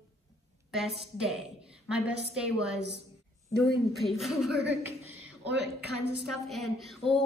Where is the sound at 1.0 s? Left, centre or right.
Centre.